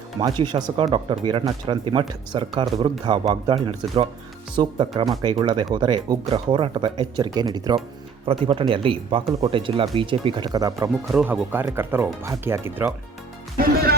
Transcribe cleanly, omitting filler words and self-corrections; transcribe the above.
ಮಾಜಿ ಶಾಸಕ ಡಾಕ್ಟರ್ ವೀರಣ್ಣ ಚರಂತಿಮಠ್ ಸರ್ಕಾರದ ವಿರುದ್ಧ ವಾಗ್ದಾಳಿ ನಡೆಸಿದರು. ಸೂಕ್ತ ಕ್ರಮ ಕೈಗೊಳ್ಳದೆ ಹೋದರೆ ಉಗ್ರ ಹೋರಾಟದ ಎಚ್ಚರಿಕೆ ನೀಡಿದರು. ಪ್ರತಿಭಟನೆಯಲ್ಲಿ ಬಾಗಲಕೋಟೆ ಜಿಲ್ಲಾ ಬಿಜೆಪಿ ಘಟಕದ ಪ್ರಮುಖರು ಹಾಗೂ ಕಾರ್ಯಕರ್ತರು ಭಾಗಿಯಾಗಿದ್ದರು.